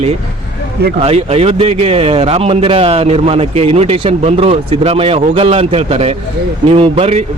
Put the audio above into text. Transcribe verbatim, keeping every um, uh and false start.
ಅಯ್- ಅಯೋಧ್ಯೆಗೆ ರಾಮ ಮಂದಿರ ನಿರ್ಮಾಣಕ್ಕೆ ಇನ್ವಿಟೇಷನ್ ಬಂದರೂ ಸಿದ್ದರಾಮಯ್ಯ ಹೋಗಲ್ಲ ಅಂತ ಹೇಳ್ತಾರೆ. ನೀವು ಬರ್ರಿ.